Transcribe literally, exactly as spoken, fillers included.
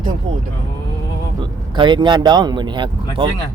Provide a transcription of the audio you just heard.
เทิงพูด โอ้ เขาเฮ็ดงานดองมื้อนี้ฮะ หลังเที่ยงอ่ะ.